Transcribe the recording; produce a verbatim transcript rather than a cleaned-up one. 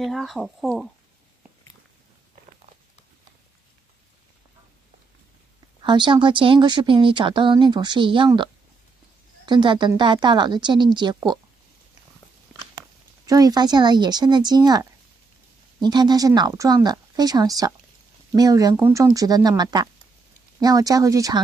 它好厚，好像和前一个视频里找到的那种是一样的。正在等待大佬的鉴定结果。终于发现了野生的金耳，你看它是脑状的，非常小，没有人工种植的那么大。让我摘回去尝。